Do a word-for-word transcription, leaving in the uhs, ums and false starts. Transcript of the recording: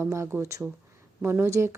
માગો છો? મનોજે.